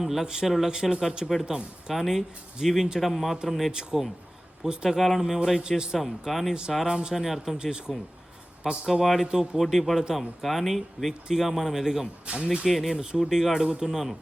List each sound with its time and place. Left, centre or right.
0.0 s speech: centre
3.1 s speech: centre
4.9 s speech: centre
5.2 s speech: centre
6.0 s speech: centre
6.5 s speech: centre
8.9 s speech: centre
9.2 s speech: centre
9.6 s speech: centre
12.2 s speech: right
12.6 s speech: centre